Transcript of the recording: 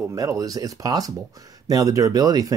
Metal is possible. Now, the durability thing.